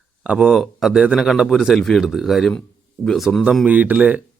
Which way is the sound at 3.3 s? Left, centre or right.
Centre.